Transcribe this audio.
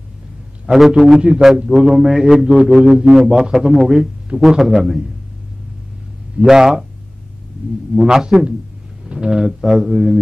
अगर तो ऊंची डोज़ों में एक दो डोजेज दी और बात ख़त्म हो गई तो कोई ख़तरा नहीं है, या मुनासिब।